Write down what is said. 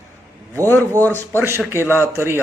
वर वर स्पर्श केला तरी.